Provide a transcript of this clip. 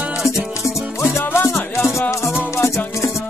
Ojabanga yanga abo bajangena.